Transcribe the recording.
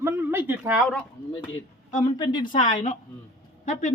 มันไม่ติดเท้าเนาะ ไม่ติด เออมันเป็นดินทรายเนาะ ถ้าเป็น